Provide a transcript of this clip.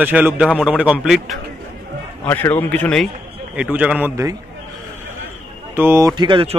Batasia loop দেখা মোটামুটি complete, আর সেরকম কিছু নেই এইটুকু জায়গার মধ্যেই। তো ঠিক আছে।